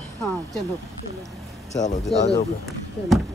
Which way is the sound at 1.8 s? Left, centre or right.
Left.